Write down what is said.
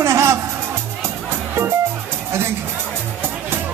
And a half, I think.